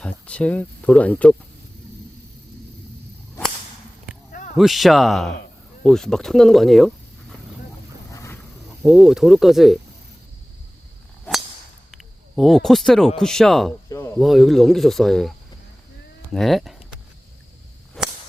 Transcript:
좌측 도로 안쪽. Good shot. 오, 막 창나는 거 아니에요? 오, 도로까지. 오, 코스테로 good shot. 와, 여기를 넘기셨어, 아예. 네.